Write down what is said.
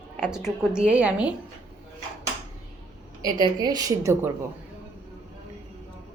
এতটুকু দিয়েই আমি এটাকে সিদ্ধ করব।